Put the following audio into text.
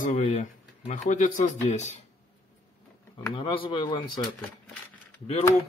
Одноразовые находятся здесь. Одноразовые ланцеты. Беру.